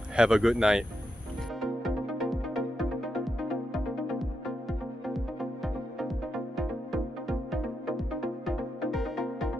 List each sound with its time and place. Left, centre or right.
0.1 s speech: centre
1.6 s music: centre